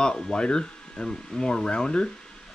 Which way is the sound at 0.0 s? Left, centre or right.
Centre.